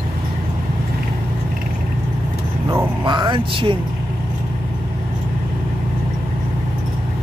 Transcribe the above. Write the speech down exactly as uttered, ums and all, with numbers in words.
No manchen.